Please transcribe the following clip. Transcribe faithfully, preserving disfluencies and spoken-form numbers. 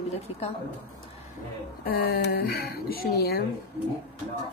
Bir dakika. Ee, düşüneyim.